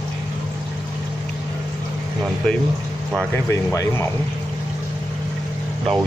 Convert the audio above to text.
Nền tím và cái viền vảy mỏng. Đầu.